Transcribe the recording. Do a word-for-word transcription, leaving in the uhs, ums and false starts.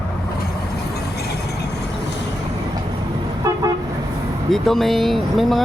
Dito may may mga